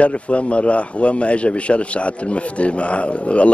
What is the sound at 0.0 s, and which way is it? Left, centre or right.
Speech, left.